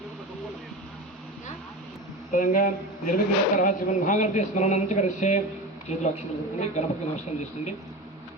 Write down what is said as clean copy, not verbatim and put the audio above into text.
తదంగా నిర్విఘ్న శ్రీమన్ మహాగణపతి స్మరణం చ కరిష్యే. చేతులు అక్షతలు పెట్టుకుని గణపతికి నమస్కారం చేస్తుంది.